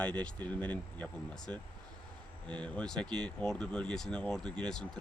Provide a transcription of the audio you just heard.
Sanayileştirilmenin yapılması. Oysa ki Ordu bölgesine Ordu, Giresun,